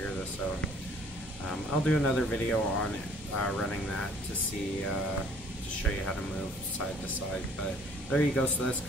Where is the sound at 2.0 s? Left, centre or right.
Centre.